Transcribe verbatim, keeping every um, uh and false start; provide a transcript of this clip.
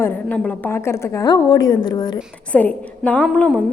நம்மளை பார்க்கறதுக்காக ஓடி வந்துடுவார். சரி, நாமளும் வந்து.